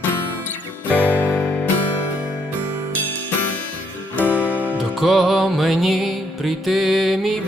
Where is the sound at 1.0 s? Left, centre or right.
Left.